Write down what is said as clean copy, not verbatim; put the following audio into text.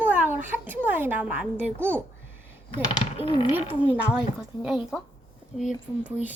모양으로 하트 모양이 나오면 안 되고, 이거 위에 부분이 나와 있거든요. 이거 위에 부분 보이시죠?